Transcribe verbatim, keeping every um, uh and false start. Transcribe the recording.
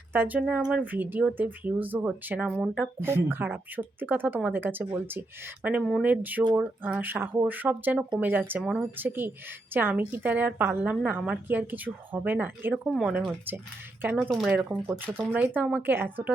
তার জন্য আমার ভিডিওতে ভিউজও হচ্ছে না, মনটা খুব খারাপ, সত্যি কথা তোমাদের কাছে বলছি। মানে মনের জোর, সাহস সব যেন কমে যাচ্ছে। মনে হচ্ছে কি যে আমি কি তাহলে আর পারলাম না, আমার কি আর কিছু হবে না, এরকম মনে হচ্ছে। কেন তোমরা এরকম করছো? তোমরাই তো আমাকে এতটা।